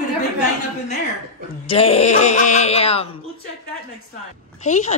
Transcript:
A big vein up in there. Damn. We'll check that next time. Hey, honey.